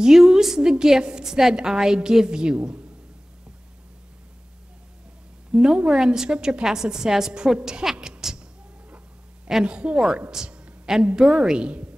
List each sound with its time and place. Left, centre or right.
0.0 s a woman's voice: centre
5.5 s a woman's voice: centre
9.5 s a woman's voice: centre
10.3 s a sound: centre
11.0 s a woman's voice: centre